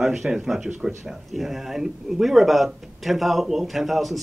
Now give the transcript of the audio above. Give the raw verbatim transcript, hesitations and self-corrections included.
I understand it's not just Kutztown. Yeah, and we were about ten thousand, well, ten thousand.